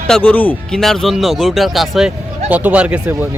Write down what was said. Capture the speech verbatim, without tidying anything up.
একটা গরু কেনার জন্য গরুটার কাছে কতবার গেছে?